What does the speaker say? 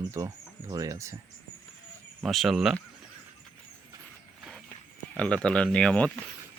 ধরে আছে মাশাআল্লাহ, আল্লাহ তাআলার নিয়ামত।